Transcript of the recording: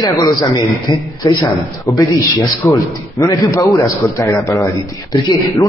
Miracolosamente sei santo, obbedisci, ascolti, non hai più paura ascoltare la parola di Dio, perché